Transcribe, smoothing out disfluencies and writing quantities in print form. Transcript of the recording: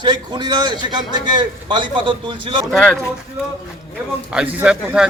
সেই খুনিরা সেখান থেকে বালি পাথর তুলছিল। কোথায় আছে? এবং আইসি সাহেব কোথায়?